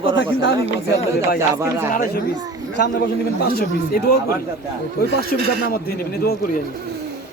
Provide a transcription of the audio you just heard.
কথা কিন্তু আমি বলছি আপনাদের ভাই, আজকে নিচ্ছেন 250 পিস, সামনে বছর নেবেন 500 পিস, এই দোয়া করি। ওই 500 পিস আপনি আমার দিয়ে নেবেন, এই দোয়া করি আমি।